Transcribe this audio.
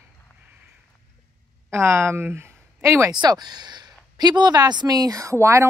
Anyway, so people have asked me, why don't